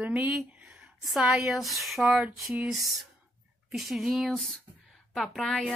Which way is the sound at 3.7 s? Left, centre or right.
Centre.